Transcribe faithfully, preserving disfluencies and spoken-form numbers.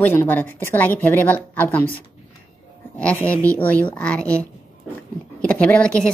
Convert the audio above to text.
हुनु पऱ्यो। त्यसको लागि फेभरेबल आउटकम्स, एफएबिओयुआरए, कि त फेभरेबल केसेस।